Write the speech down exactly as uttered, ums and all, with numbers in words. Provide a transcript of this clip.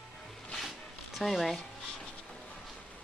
So anyway.